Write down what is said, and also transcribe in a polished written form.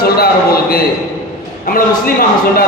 சொல்றாரு போலுக்கு, நம்மளை முஸ்லீமாக சொல்றாரு.